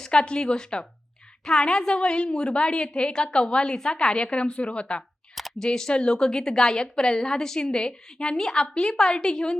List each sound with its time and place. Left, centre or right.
0.0 s a woman's voice: centre
5.3 s a sound: centre
5.5 s a woman's voice: centre